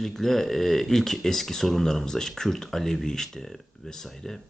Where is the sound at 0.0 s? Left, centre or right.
Centre.